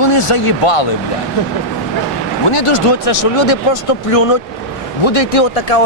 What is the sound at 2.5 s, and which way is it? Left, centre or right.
Speech, left.